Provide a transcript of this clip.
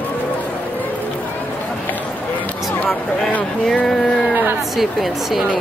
Let's walk around here. Let's see if we can see any.